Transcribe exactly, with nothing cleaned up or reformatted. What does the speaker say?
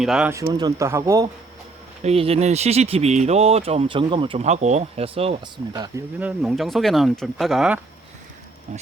시운전도 하고 여기 이제는 씨씨티비도 좀 점검을 좀 하고 해서 왔습니다. 여기는 농장 속에는 좀 이따가.